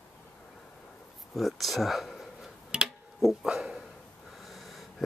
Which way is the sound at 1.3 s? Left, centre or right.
Centre.